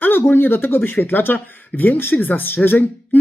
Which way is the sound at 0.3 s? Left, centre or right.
Left.